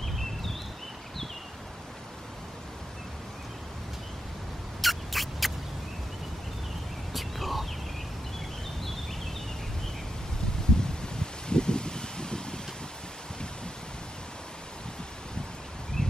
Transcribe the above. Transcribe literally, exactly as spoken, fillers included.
Du pot.